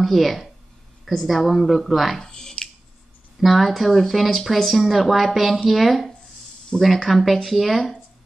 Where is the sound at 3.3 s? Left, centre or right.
Centre.